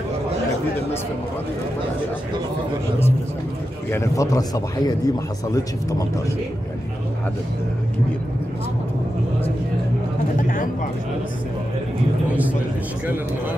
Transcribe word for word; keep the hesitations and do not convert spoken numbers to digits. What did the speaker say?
تجديد الناس في المرة دي الإقبال عليه أكتر في غير. يعني الفترة الصباحية دي ما حصلتش في تمنتاشر، يعني عدد كبير. حضرتك عن.